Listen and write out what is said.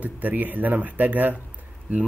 التريح اللي أنا محتاجها.